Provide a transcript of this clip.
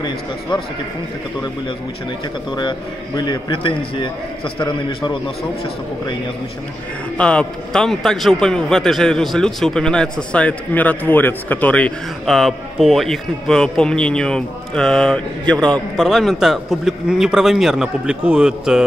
Украинского государства, те пункты, которые были озвучены, те, которые были претензии со стороны международного сообщества к Украине озвучены. Там также в этой же резолюции упоминается сайт «Миротворец», который, по мнению Европарламента, неправомерно публикует